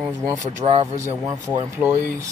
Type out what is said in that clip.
One for drivers and one for employees.